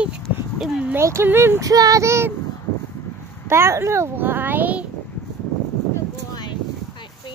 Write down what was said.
Making him trotting, but I don't know why. Good boy. All right.